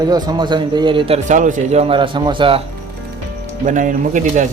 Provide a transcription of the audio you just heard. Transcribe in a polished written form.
જો સમોસાની તૈયારી અત્યારે ચાલુ છે. જો અમારા સમોસા બનાવીને મૂકી દીધા છે.